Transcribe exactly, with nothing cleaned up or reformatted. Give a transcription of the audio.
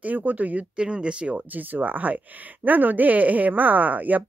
ていうことを言ってるんですよ、実は。はい。なので、えー、まあ、やっ